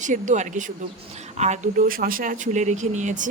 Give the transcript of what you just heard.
সেদ্ধ আর কি শুধু। আর দুটো শসা ছুলে রেখে নিয়েছি।